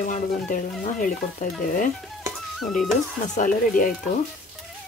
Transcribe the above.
ಮಾಡೋದು ಅಂತ ಹೇಳೋದನ್ನು ಹೇಳಿಕೊಡ್ತಾ ಇದ್ದೇವೆ. ನೋಡಿ, ಇದು ಮಸಾಲೆ ರೆಡಿ ಆಯಿತು.